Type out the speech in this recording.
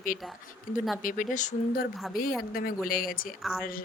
পেঁপেটা, কিন্তু না, পেঁপেটা সুন্দরভাবেই একদমই গলে গেছে। আর।